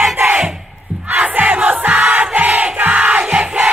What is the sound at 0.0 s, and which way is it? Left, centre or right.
Crowd, centre.